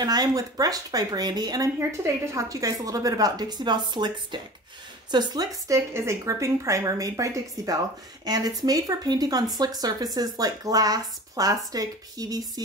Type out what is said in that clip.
And I am with Brushed by Brandy, and I'm here today to talk to you guys a little bit about Dixie Belle SlikStik. So SlikStik is a gripping primer made by Dixie Belle, and it's made for painting on slick surfaces like glass, plastic, PVC,